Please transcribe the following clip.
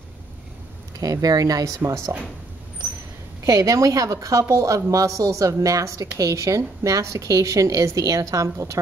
Okay, very nice muscle. Okay, then we have a couple of muscles of mastication. Mastication is the anatomical term.